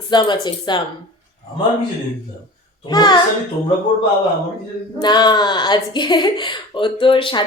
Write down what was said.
Exam আছে, exam. আমার কিসের এক্সাম? তোমাদের শাড়ি তোমরা পরবে, আবার আমার কিসের এক্সাম? না, আজকে ও তো শাড়ি।